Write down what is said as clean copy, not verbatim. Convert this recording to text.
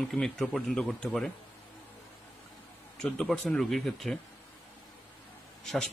এমনকি মৃত্যু পর্যন্ত করতে পারে। 14% রোগীর ক্ষেত্রে শ্বাস।